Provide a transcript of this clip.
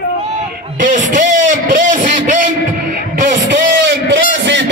Достоен президент! Достоен президент!